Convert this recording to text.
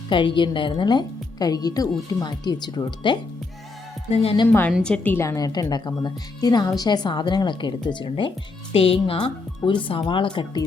കഴുകിയിട്ടുണ്ടായിരുന്നല്ലേ, കഴുകിയിട്ട് ഊറ്റി മാറ്റി വെച്ചിട്ട് കൊടുത്തേ. ഇത് ഞാൻ മൺചട്ടിയിലാണ് കേട്ടോ ഉണ്ടാക്കാൻ പോകുന്നത്. ഇതിനാവശ്യമായ സാധനങ്ങളൊക്കെ എടുത്ത് വെച്ചിട്ടുണ്ട്. തേങ്ങ, ഒരു സവാള കട്ട്.